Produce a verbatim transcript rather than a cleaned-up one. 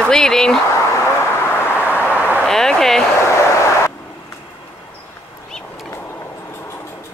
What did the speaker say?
Leading. Okay.